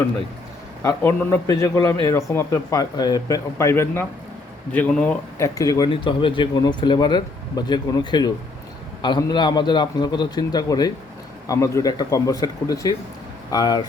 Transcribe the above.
জন্যই। আর অন্য অন্য পেজে করলাম এরকম আপনি পাইবেন না। যে কোনো 1 কেজি করে নিতে হবে, যে কোনো ফ্লেভারের বা যে কোনো খেজুর। আলহামদুলিল্লাহ, আমাদের আপনাদের কথা চিন্তা করেই আমরা দুটো একটা কম্বো সেট করেছি। আর।